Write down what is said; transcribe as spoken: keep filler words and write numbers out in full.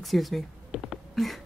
Excuse me.